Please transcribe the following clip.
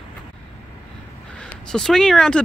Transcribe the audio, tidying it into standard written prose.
So swinging around to the